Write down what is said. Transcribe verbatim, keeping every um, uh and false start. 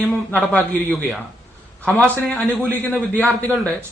നിയമം നടപ്പാക്കിയിരിക്കുകയാണ്. ഹമാസിനെ അനുകൂലിക്കുന്ന വിദ്യാർത്ഥികളുടെ.